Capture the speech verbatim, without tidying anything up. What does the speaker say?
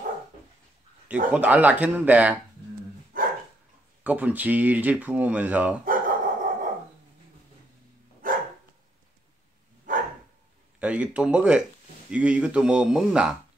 이거 곧 알 낳겠는데. 거품 질질 품으면서. 야, 이게 또 먹어. 이거, 이것도 뭐 먹나?